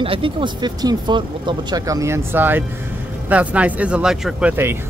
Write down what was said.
I think it was 15 foot. We'll double check on the inside. That's nice. Is electric with a